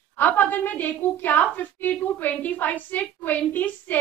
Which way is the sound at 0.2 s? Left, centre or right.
Left.